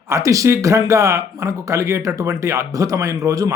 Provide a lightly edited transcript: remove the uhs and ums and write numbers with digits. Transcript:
అతి శీఘ్రంగా మనకు కలిగేటటువంటి అద్భుతమైన రోజు.